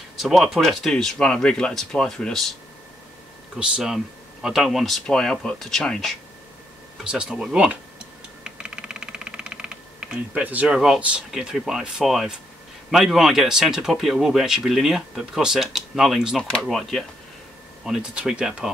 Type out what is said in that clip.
So what I probably have to do is run a regulated supply through this, because I don't want the supply output to change, because that's not what we want. And back to 0 volts, get 3.85. Maybe when I get it centered properly it will actually be linear, but because that nulling's not quite right yet, I need to tweak that part.